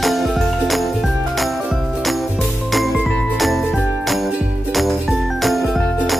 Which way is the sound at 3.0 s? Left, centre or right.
Centre.